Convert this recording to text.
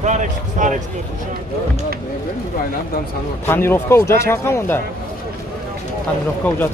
Тонировка уҷа чанд монда? Тонировка уҷа.